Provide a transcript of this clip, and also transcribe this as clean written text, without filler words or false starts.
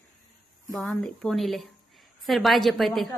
బాగుంది, పోనీలే. సరే బాయ్ చెప్పు అయితే.